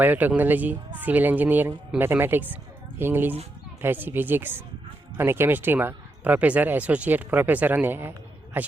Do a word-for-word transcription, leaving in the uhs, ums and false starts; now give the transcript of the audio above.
Biotechnology, civil engineering, mathematics, English, physics અને કેમિસ્ટ્રીમાં professor, associate professor અને.